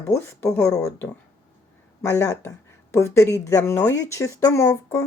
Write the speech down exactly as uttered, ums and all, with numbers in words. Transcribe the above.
Гарбуз по городу. Малята, повторіть за мною чистомовку.